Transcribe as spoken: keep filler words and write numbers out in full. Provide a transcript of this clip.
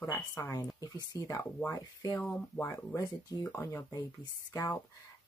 For that sign. If you see that white film, white residue on your baby's scalp,